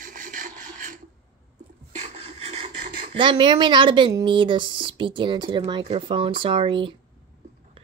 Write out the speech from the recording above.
That may or may not have been me that's speaking into the microphone. Sorry.